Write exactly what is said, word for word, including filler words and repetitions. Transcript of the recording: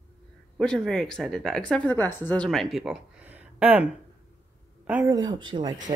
which I'm very excited about, except for the glasses. Those are mine, people. Um, I really hope she likes it.